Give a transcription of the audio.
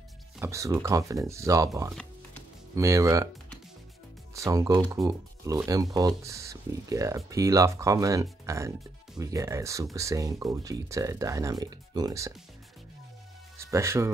Absolute Confidence Zarbon, Mirror, Son Goku, Blue Impulse. We get a Pilaf comment, and we get a Super Saiyan Gogeta Dynamic Unison. Special.